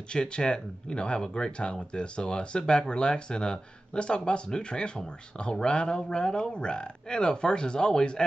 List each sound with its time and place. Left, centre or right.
0.1 s speech: left